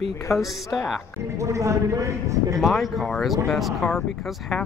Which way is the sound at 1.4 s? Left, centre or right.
Right.